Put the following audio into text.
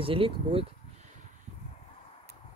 Базилик будет.